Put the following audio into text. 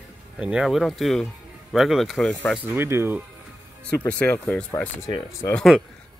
And yeah, we don't do regular clearance prices. We do super sale clearance prices here. So.